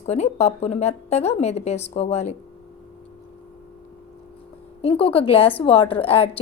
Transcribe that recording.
పప్పును మెత్తగా మెదిపేసుకోవాలి. ఇంకొక glass water add.